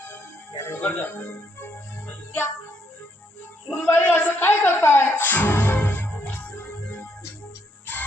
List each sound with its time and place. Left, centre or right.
0.8 s speech: left
3.7 s music: left